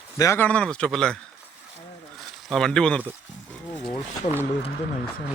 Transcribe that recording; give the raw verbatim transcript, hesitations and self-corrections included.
ദേ ആ കാണുന്നതാണ് bus stop അല്ലേ? ആ വണ്ടി പോകുന്നിടത്ത്. ഓ, ഗോൾഫ് അല്ലല്ലോ, എന്ത് നൈസാണ്.